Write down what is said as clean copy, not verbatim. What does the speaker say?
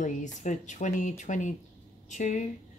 For 2022.